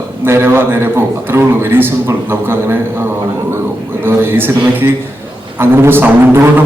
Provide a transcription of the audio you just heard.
നേരെ വാ, നേരെ പോ, അത്രേ ഉള്ളൂ. Very simple. നമുക്ക് അങ്ങനെ എന്താ പറയുക, ഈ സിനിമയ്ക്ക് അങ്ങനെ ഒരു സൗണ്ട് കൊണ്ട്.